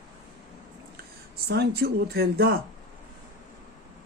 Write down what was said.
Sanki otelde.